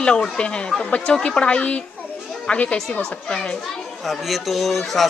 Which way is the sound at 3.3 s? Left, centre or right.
Centre.